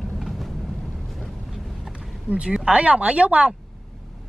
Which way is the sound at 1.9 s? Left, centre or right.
Right.